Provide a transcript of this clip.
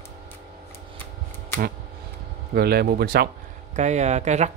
Ừ. Rồi lê mua bên sóng. Cái rắc.